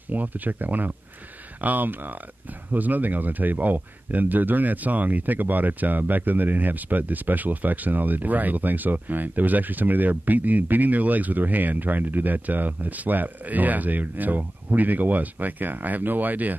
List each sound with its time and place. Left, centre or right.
0.1 s speech: right